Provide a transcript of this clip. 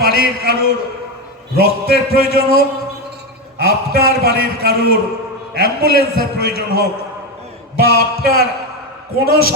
বাড়ির কারুর রক্তের প্রয়োজন হোক, আপনার বাড়ির কারুর অ্যাম্বুলেন্সের প্রয়োজন হোক, বা আপনার কোনো।